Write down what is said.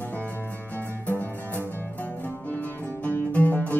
(no speech)